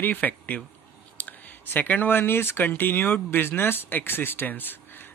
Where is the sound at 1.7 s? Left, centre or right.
Left.